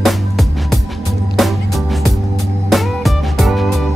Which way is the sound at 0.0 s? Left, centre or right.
Centre.